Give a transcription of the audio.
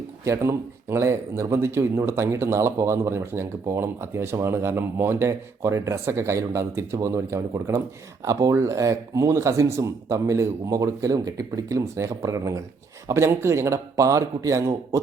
ചേട്ടനും ഞങ്ങളെ നിർബന്ധിച്ചു ഇന്നിവിടെ തങ്ങിയിട്ട് നാളെ പോകാമെന്ന് പറഞ്ഞു. പക്ഷേ ഞങ്ങൾക്ക് പോകണം, അത്യാവശ്യമാണ്. കാരണം മോന്റെ കുറേ ഡ്രസ്സൊക്കെ കയ്യിലുണ്ട്, അത് തിരിച്ചു പോകുന്ന വഴിക്ക് അവന് കൊടുക്കണം. അപ്പോൾ 3 കസിൻസും തമ്മിൽ ഉമ്മ കൊടുക്കലും കെട്ടിപ്പിടിക്കലും സ്നേഹപ്രകടനങ്ങൾ. അപ്പോൾ ഞങ്ങൾക്ക് ഞങ്ങളുടെ പാറുക്കുട്ടി അങ്ങ്.